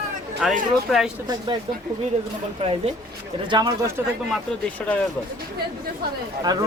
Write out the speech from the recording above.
আর এগুলোর প্রাইসটা থাকবে একদম খুবই রিজনেবল প্রাইসে। এটা জামার গজটা থাকবে মাত্র 150 টাকা গজ। আর।